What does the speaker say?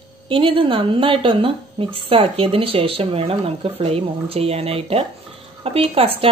ഇനി ഇത് നന്നായിട്ടൊന്ന് മിക്സ് ആക്കിയതിന് ശേഷം വേണം നമുക്ക് ഫ്ലെയിം ഓൺ ചെയ്യാനായിട്ട്. അപ്പോൾ ഈ കസ്റ്റാർഡ്